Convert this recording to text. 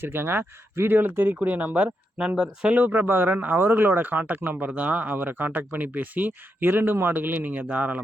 இருக்காங்க. வீடியோவில் தெரியக்கூடிய நம்பர் நண்பர் செல்வ பிரபாகரன் அவர்களோட கான்டாக்ட் நம்பர் தான். அவரை கான்டாக்ட் பண்ணி பேசி இரண்டு மாடுகளையும் நீங்கள் தாராளமாக.